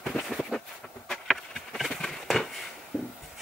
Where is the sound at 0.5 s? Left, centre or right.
Centre.